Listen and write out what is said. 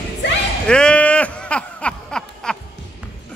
Yeah.